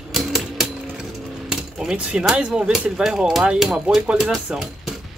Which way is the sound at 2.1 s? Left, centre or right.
Centre.